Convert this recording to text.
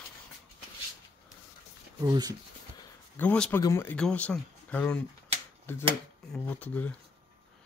Oh, gawas pa gamay, gawas ang karon dito mabuto dire.